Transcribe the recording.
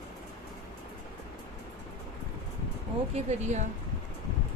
Okay Fariha.